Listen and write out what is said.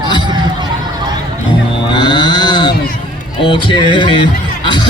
อ๋อ โอเค โอเค